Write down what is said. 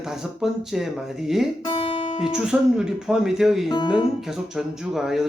다섯 번째 마디 이 주선율이 포함이 되어 있는 계속 전주가